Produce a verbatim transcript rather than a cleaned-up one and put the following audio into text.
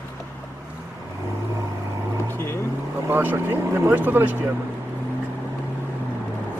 Aqui. Abaixo aqui, depois tudo à esquerda.